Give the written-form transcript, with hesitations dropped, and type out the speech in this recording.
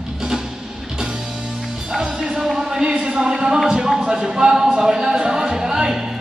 Claro que sí, estamos dando inicio esta bonita noche. Vamos a chupar, vamos a bailar esta noche, caray.